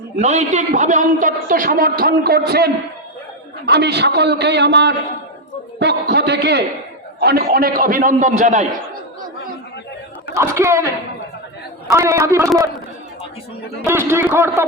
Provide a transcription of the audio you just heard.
নৈতিকভাবে অন্তত সমর্থন করছেন। আমি সকলকেই আমার পক্ষ থেকে অনেক অনেক অভিনন্দন জানাই। আজকের দৃষ্টিকর্তা।